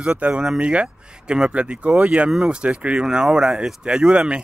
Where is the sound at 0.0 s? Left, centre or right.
Centre.